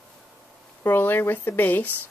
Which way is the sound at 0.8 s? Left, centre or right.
Left.